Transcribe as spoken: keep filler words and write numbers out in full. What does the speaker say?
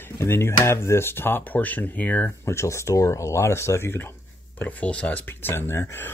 And then you have this top portion here, which will store a lot of stuff. You could put a full-size pizza in there.